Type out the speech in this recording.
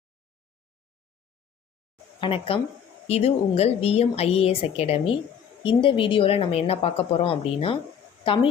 வணக்கம், இது உங்கள் VMIAS academy. இந்த வீடியோவில் நம்ம என்ன பார்க்க போகிறோம் அப்படின்னா, தமிழ்.